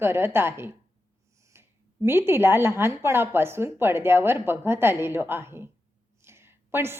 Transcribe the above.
करत आहे. मी तिला लहानपणापासून पडद्यावर बघत आलेलो आहे. पण.